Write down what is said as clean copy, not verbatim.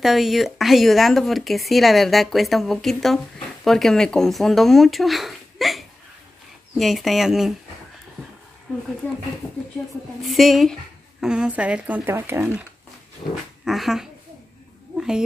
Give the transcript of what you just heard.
Estoy ayudando porque sí, la verdad cuesta un poquito, porque me confundo mucho. Y ahí está Yasmín. Aunque sea un poquito chueco también. Sí, vamos a ver cómo te va quedando. Ajá. Ahí.